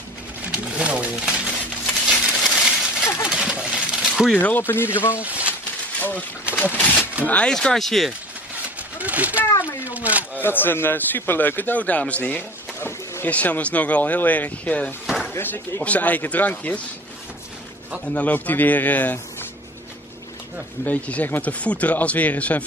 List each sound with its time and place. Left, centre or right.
0.4 s a sound: centre
4.4 s a man's voice: left
5.2 s speech: centre
5.9 s a man's voice: left
7.5 s speech: centre
8.6 s a sound: right
9.4 s a sound: left
9.8 s speech: right
10.3 s a man's voice: left
18.0 s a man's voice: left
20.8 s a man's voice: left